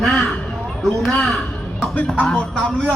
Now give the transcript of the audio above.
หน้า ดูหน้า เอาไปตามบทตามเรื่อง